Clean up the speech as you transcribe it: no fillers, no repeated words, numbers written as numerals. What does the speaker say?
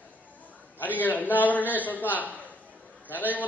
அறிஞர் அண்ணா அவர்களே சொன்னார், தலைவர்.